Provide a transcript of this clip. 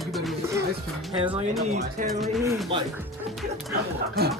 You better go get some ice cream. Hands on your knees. Hands on your knees. Mike.